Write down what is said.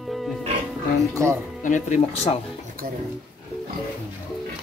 Ekor. Namanya Trimoxal. Ekor.